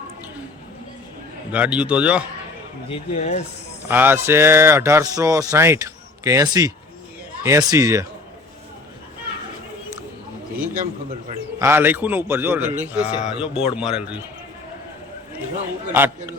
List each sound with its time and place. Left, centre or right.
1.5 s a man's voice: centre
2.9 s speech: left
3.8 s speech: centre
11.6 s a man's voice: centre
15.9 s speech: centre